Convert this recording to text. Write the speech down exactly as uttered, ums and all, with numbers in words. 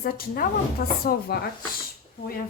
Zaczynałam tasować, pojawiła